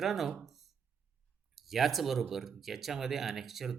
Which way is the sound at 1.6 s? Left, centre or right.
Centre.